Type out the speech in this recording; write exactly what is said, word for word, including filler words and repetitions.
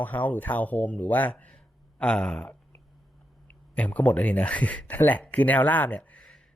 เฮาส์หรือทาวน์โฮมหรือว่า อ่า เอ็มก็หมดแล้วนี่นะ นั่นแหละคือแนวราบเนี่ย